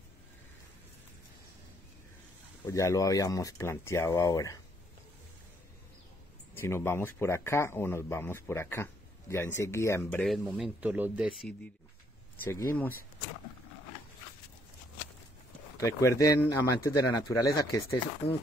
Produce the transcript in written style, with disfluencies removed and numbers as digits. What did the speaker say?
O ya lo habíamos planteado ahora. Si nos vamos por acá o nos vamos por acá. Ya enseguida, en breves momentos, lo decidiremos. Seguimos. Recuerden, amantes de la naturaleza, que este es un